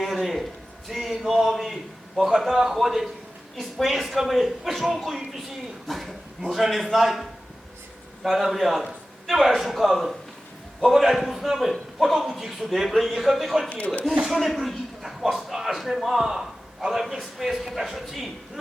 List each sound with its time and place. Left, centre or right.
0.0 s a sound: centre
2.7 s a man's voice: centre
13.7 s speech: left
14.3 s a man's voice: centre